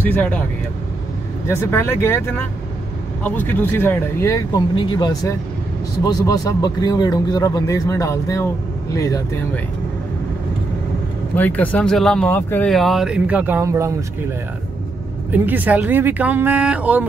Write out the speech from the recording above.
दूसरी साइड आ गई अब, जैसे पहले गए थे ना, अब उसकी दूसरी साइड है। ये कंपनी की बस है, सुबह सुबह सब बकरियों भेड़ों की तरह बंदे इसमें डालते हैं, वो ले जाते हैं भाई। भाई कसम से अल्लाह माफ़ करे यार, इनका काम बड़ा मुश्किल है यार। इनकी सैलरी भी कम है और।